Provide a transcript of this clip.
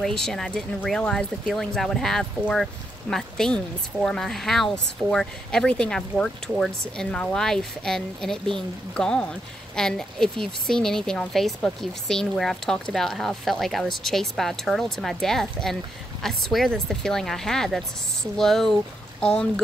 I didn't realize the feelings I would have for my things, for my house, for everything I've worked towards in my life, and it being gone. And if you've seen anything on Facebook, you've seen where I've talked about how I felt like I was chased by a turtle to my death. And I swear that's the feeling I had. That's slow, ongoing.